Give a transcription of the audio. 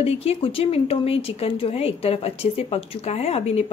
तो देखिए कुछ ही मिनटों में चिकन जो है एक तरफ अच्छे से पक चुका है। अब इन्हें